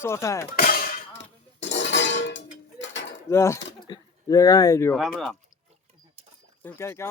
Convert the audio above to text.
શું થાય? જા, એ કાંઈ રહ્યો. રામ રામ. કઈ.